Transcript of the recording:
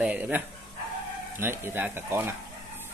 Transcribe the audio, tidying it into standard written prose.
Để nhá. Đấy, đi ra cả con nào.